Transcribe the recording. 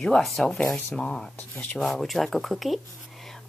You are so very smart. Yes, you are. Would you like a cookie?